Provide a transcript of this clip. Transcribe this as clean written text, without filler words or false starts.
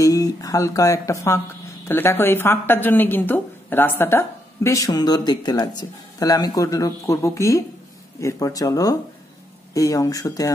এই হালকা একটা ফাঁক, তাহলে দেখো এই ফাঁকটার জন্য কিন্তু রাস্তাটা বেশ সুন্দর দেখতে লাগছে। তাহলে আমি করব কি, এরপর চলো এই অংশতে।